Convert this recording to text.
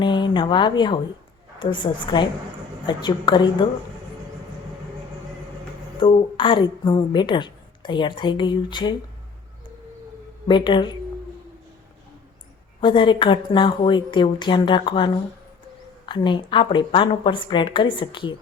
અને નવા આવ્યા હોય તો સબસ્ક્રાઈબ અચૂક કરી દો. તો આ રીતનું બેટર તૈયાર થઈ ગયું છે. બેટર વધારે ઘટ ના હોય તેવું ધ્યાન રાખવાનું અને આપણે પાન ઉપર સ્પ્રેડ કરી શકીએ.